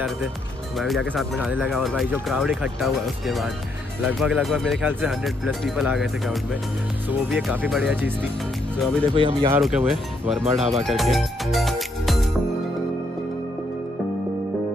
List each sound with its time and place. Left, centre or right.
0.7 s speech: centre
9.1 s speech: centre
9.6 s speech: centre